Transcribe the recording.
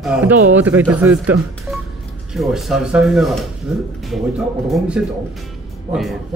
どうとか言ってずっと。今日は久々にだから、どこ行った？男の店と？